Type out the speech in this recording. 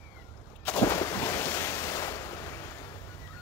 (no speech)